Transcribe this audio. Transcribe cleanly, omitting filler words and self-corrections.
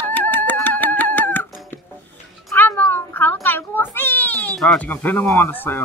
자몽 가볼까요? 고고싱! 자, 지금 대능왕 왔어요.